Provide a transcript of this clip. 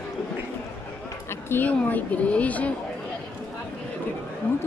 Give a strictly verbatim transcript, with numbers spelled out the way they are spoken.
Aqui uma igreja muito